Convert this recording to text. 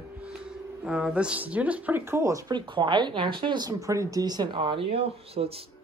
This unit's pretty cool. It's pretty quiet and actually has some pretty decent audio. So let's